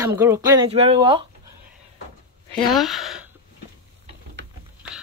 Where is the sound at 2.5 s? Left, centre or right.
Centre.